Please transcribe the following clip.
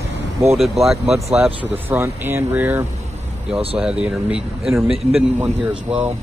Molded black mud flaps for the front and rear. You also have the intermittent one here as well.